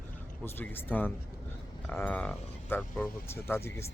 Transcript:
Uzbekistan, তারপর হচ্ছে Tajikistan.